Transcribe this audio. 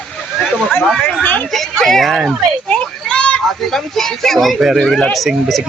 Ayan. So very relaxing. Basig.